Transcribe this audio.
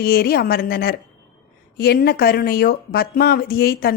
ஏறி அமர்ந்தனர். என்ன கருணையோ, பத்மாவதியை தன்